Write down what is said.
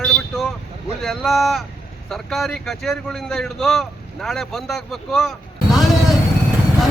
ಬಿಟ್ಟು ಉಳಿದ ಎಲ್ಲ ಸರ್ಕಾರಿ ಕಚೇರಿಗಳಿಂದ ಹಿಡಿದು ನಾಳೆ ಬಂದಾಗಬೇಕು. ನಾಳೆ.